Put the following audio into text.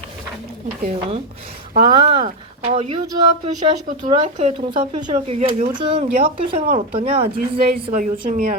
할게요. 아, use 표시하시고 do like의 동사 표시할게요. 야, 요즘 네 학교 생활 어떠냐? These days가 요즘이야.